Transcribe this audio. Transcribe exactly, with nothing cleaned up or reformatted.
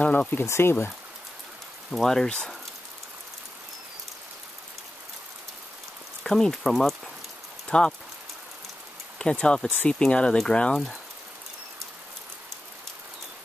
I don't know if you can see, but the water's coming from up top. Can't tell if it's seeping out of the ground.